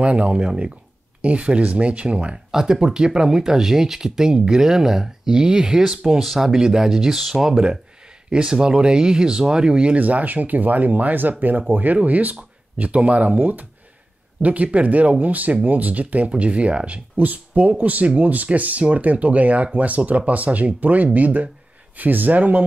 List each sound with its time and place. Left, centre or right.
0.0 s speech: right; by 7.3 s centre
7.4 s speech: centre; by 22.7 s right